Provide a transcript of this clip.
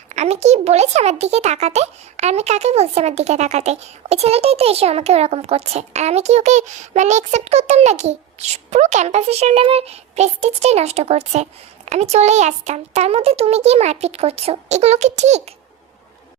আমি কি বলেছি আমার দিকে তাকাতে? আর আমি কাকে বলছি আমার দিকে তাকাতে? ওই ছেলেটাই তো এসে আমাকে ওরকম করছে, আর আমি কি ওকে মানে একসেপ্ট করতাম নাকি? পুরো ক্যাম্পাসের সামনে আমার প্রেস্টিজটাই নষ্ট করছে। আমি চলেই আসতাম, তার মধ্যে তুমি গিয়ে মারপিট করছো, এগুলো কি ঠিক?